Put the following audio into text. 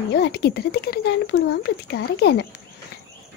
ඔයාට ගෙදරදි කරගන්න පුළුවන් ප්‍රතිකාර ගැන.